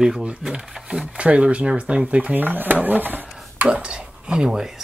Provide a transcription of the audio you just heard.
Vehicles, the trailers and everything that they came out with. But anyways.